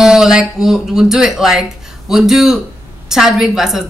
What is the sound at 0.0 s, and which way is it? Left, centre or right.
Speech, centre.